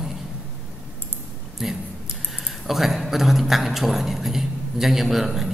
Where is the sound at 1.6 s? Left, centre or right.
Centre.